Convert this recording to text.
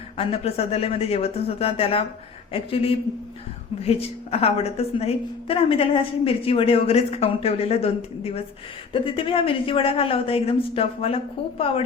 अन्नप्रसादालयमध्ये जेवतच होता, त्याला actually veg आवडतच नाही, तर आम्ही त्याला अशी मिरची वडे वगैरेच खाऊन ठेवलेलं 2-3 दिवस. तर तिथे मी हा मिरची वडा खाल्ला होता, एकदम स्टफवाला, खूप आवडला.